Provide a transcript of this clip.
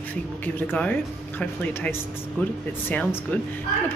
Figure we'll give it a go. Hopefully it tastes good. It sounds good. I'm gonna